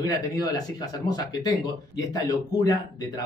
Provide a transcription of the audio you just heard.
Hubiera tenido las hijas hermosas que tengo y esta locura de trabajo.